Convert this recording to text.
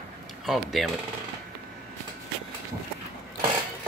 Oh, damn it.